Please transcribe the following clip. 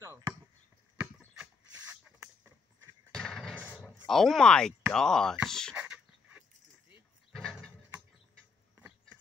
Oh my gosh.